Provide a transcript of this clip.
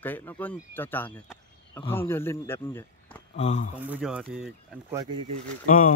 Cái nó có trà trà này, nó không giờ lên đẹp như vậy. Còn bây giờ thì anh quay cái.